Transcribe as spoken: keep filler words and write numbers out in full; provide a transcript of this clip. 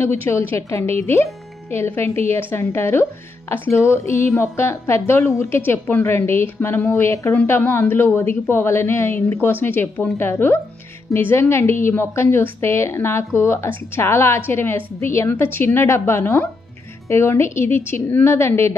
చెవుల చెట్టు అండి ఇది, ఎలిఫెంట్ ఇయర్స్ అంటారు. అసలు ఈ మొక్క పెద్దోళ్ళు ఊరికే చెప్పుండ్రండి, మనము ఎక్కడుంటామో అందులో ఒదిగిపోవాలని ఇందుకోసమే చెప్పుంటారు. నిజంగా అండి ఈ మొక్కను చూస్తే నాకు అసలు చాలా ఆశ్చర్యం వేస్తుంది. ఎంత చిన్న డబ్బానో ఇదిగోండి, ఇది చిన్నదండి.